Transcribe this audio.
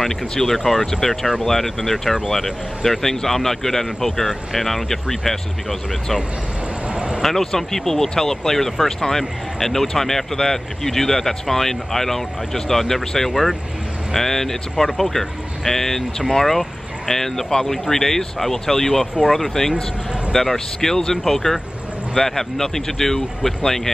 To conceal their cards. If they're terrible at it, then they're terrible at it. There are things I'm not good at in poker, and I don't get free passes because of it. So I know some people will tell a player the first time and no time after that. If you do that, that's fine. I don't. I just never say a word, and it's a part of poker. And tomorrow and the following 3 days, I will tell you 4 other things that are skills in poker that have nothing to do with playing hands.